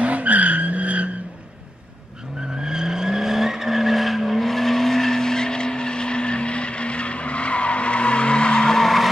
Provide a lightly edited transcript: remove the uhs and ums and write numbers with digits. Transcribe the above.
(no speech)